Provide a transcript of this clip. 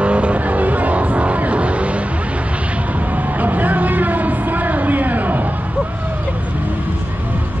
Apparently you're on fire, Leano.